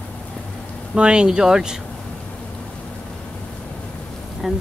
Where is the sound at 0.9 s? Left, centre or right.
Centre.